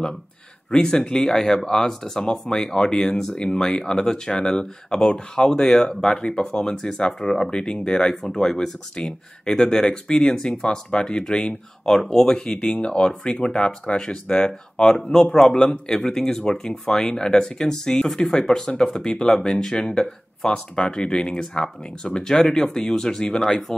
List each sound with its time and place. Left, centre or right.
0.7 s speech: centre